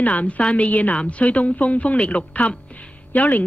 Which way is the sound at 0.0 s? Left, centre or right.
Left.